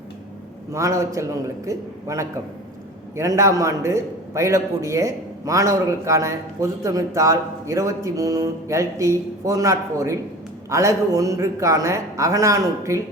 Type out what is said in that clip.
மாணவ செல்வங்களுக்கு வணக்கம். இரண்டாம் ஆண்டு பயிலக்கூடிய மாணவர்களுக்கான பொதுத்தமிழ்த்தாள் 23 LT 404இல் அலகு 1க்கான அகநானூற்றில்.